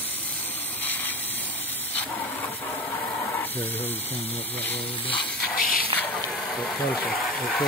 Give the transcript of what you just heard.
Yeah, you hold the camera up that way a little bit. Up closer. Up closer.